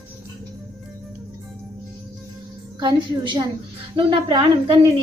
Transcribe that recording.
Confusion. నువ్వు నా ప్రాణం, కానీ నేను.